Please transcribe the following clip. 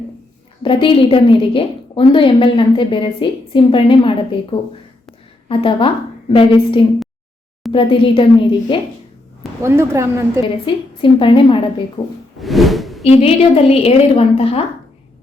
ಪ್ರತಿ ಲೀಟರ್ ನೀರಿಗೆ 1 mLನಂತೆ ಬೆರೆಸಿ ಸಿಂಪರಣೆ ಮಾಡಬೇಕು. ಅಥವಾ ಬೆವಿಸ್ಟಿನ್ ಪ್ರತಿ ಲೀಟರ್ ನೀರಿಗೆ 1 ಗ್ರಾಂನಂತೆ ಬೆರೆಸಿ ಸಿಂಪರಣೆ ಮಾಡಬೇಕು. ಈ ವಿಡಿಯೋದಲ್ಲಿ ಹೇಳಿರುವಂತಹ.